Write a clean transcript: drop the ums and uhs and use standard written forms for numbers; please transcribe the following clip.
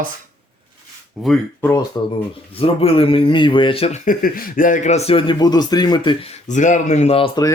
Ви просто, ну, зробили мій вечір. Я якраз сьогодні буду стрімити з гарним настроєм.